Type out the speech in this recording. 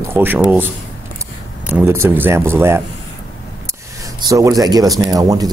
Quotient rules. And we look at some examples of that. So what does that give us now? 1, 2,